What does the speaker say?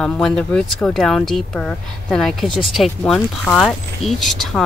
When the roots go down deeper, then I could just take one pot each time.